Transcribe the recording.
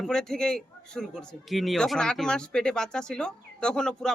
তারপরে থেকে শুরু করছে। কি নিয়ে অশান্তি যখন 8 মাস পেটে বাচ্চা ছিল তখনও পুরো।